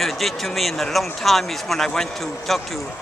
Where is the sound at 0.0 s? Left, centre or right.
Centre.